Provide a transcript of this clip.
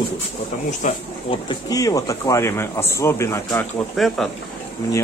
Потому что вот такие вот аквариумы, особенно как вот этот, мне